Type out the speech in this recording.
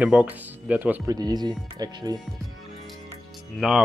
The box, that was pretty easy actually. Now.